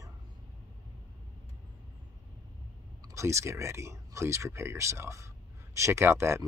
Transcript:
Please get ready. Please prepare yourself. Check out that